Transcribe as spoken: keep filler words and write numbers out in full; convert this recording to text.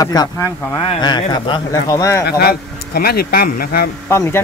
ครับ ผ่านเข้ามา อ่าครับ แล้วเขามา นะครับ เขามาที่ปั๊มนะครับ ปั๊มนี่จะ